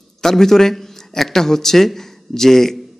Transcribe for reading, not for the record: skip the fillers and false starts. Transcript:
তার ভিতরে একটা হচ্ছে যে